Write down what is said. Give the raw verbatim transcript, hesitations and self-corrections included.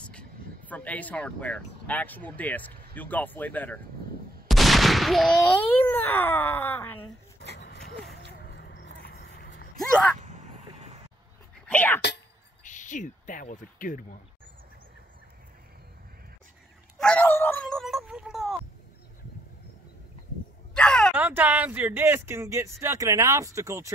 From Ace Hardware. Actual disc. You'll golf way better. Game on! Yeah! Shoot, that was a good one. Sometimes your disc can get stuck in an obstacle.